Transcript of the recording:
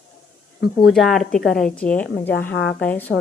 पूजा आरती करायची आहे. म्हणजे हा काही.